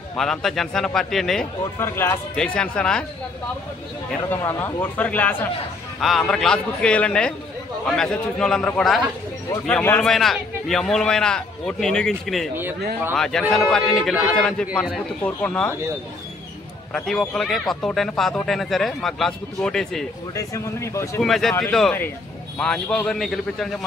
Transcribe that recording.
మాదంతా Janasena party అండి. Vote for glass. జై జనసేన. ఏంట్రా తమ్ముడు అన్న? Vote for glass. అందరూ గ్లాస్ గుర్తుకేయాలండి. మా మెసేజ్ చూసిన వాళ్ళందరూ కూడా మీ అమూల్యమైన ఓటుని వినియోగించుకుని మా జనసేన పార్టీని గెలిపించాలని చెప్పి మనస్ఫూర్తి కోరుకుంటున్నాం. ప్రతి ఒక్కరికి కొత్త ఓటైనా పాత ఓటైనా సరే మా గ్లాస్ గుర్తుకు ఓటేసి ఎక్కువ మెజార్టీతో మా అంజిబాబు గారిని గెలిపించాలని చెప్పి.